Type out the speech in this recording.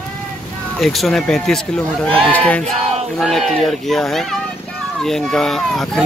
135 kilometre का distance इन्होंने clear किया है। ये इनका आखिरी।